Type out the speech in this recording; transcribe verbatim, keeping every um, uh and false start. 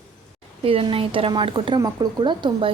ಇದನ್ನು ಈ ಥರ ಮಾಡಿಕೊಟ್ರೆ ಮಕ್ಕಳು ಕೂಡ ತುಂಬ.